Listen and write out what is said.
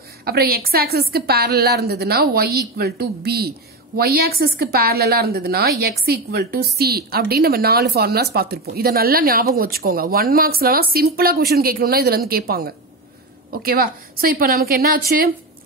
அப்புறம் எக்ஸ் ஆக்சிஸ்க்கு பேரலா இருந்ததுன்னா y equal to b, y ஆக்சிஸ்க்கு பேரலா இருந்ததுன்னா X equal to C அப்படின்னு நம்ம நாலு ஃபார்முலாஸ் பார்த்திருப்போம். இதை நல்லா ஞாபகம் வச்சுக்கோங்க. 1 மார்க்ஸ்லாம் சிம்பிளா கொஸ்டின் கேட்கணும்னா இதுல இருந்து கேட்பாங்க. ஓகேவா? சோ இப்போ நமக்கு என்ன ஆச்சு?